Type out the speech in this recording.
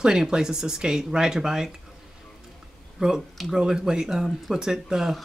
Plenty of places to skate, ride your bike, roller, wait, what's it? The